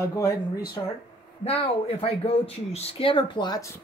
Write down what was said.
I'll go ahead and restart. Now, if I go to Scatterplots,